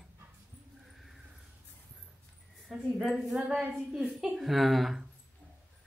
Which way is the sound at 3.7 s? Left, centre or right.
Centre.